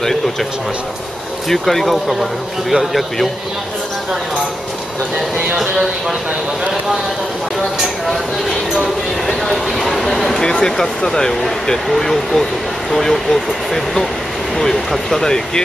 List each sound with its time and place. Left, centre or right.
1.5 s speech: centre
9.3 s a sound: centre
11.1 s speech: centre
14.6 s speech: centre